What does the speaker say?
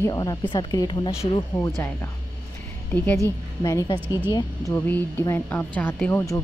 और आपके साथ क्रिएट होना शुरू हो जाएगा। ठीक है जी, मैनिफेस्ट कीजिए जो भी डिवाइन आप चाहते हो, जो।